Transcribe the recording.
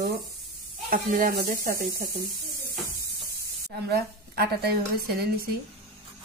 তো আপনারা আমাদের সাথেই থাকুন। আমরা আটাটা এইভাবে ছেনে নিছি।